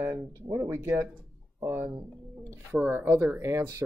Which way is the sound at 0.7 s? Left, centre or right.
Right.